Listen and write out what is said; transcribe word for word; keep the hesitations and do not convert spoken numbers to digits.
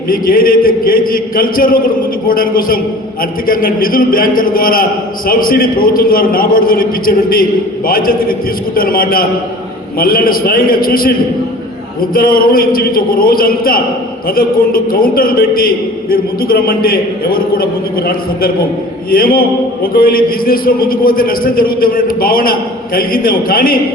మీకు ఏదైతే కేజీ కల్చర్లో కూడా ముందుకు పోవడానికి కోసం ఆర్థికంగా నిధులు బ్యాంకుల ద్వారా, సబ్సిడీ ప్రభుత్వం ద్వారా, నాబార్డు ద్వారా ఇప్పించేటువంటి బాధ్యతని తీసుకుంటారన్నమాట. మల్లన్న స్వయంగా చూసిండు. రుద్రవరంలో ఇంచుమించు ఒక రోజంతా పదకొండు కౌంటర్లు పెట్టి మీరు ముందుకు రమ్మంటే ఎవరు కూడా ముందుకు రాని సందర్భం. ఏమో ఒకవేళ ఈ బిజినెస్లో ముందుకు పోతే నష్టం జరుగుతుందనేటువంటి భావన కలిగిందేమో, కానీ.